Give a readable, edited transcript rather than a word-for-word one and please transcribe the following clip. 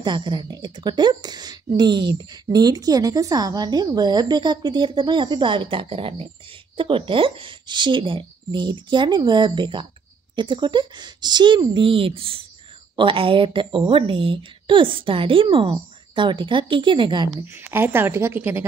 කරන්නේ. එතකොට need. Need කියන එක සාමාන්‍යයෙන් verb එකක් විදිහට තමයි අපි භාවිතා කරන්නේ. එතකොට she, දැන් need කියන්නේ verb එකක්. එතකොට she needs, ඇයට ඕනේ, to study more. තව ටිකක් ඉගෙන ගන්න. ඇය තව ටිකක් ඉගෙන.